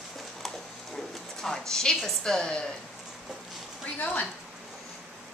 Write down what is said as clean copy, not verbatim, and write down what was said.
It's called Shape-a-Spud. Where are you going?